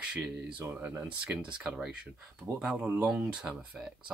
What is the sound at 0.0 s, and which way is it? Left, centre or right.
Speech, centre.